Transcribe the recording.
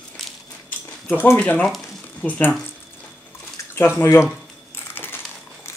В сухом виде, но вкусная. Сейчас мы ее.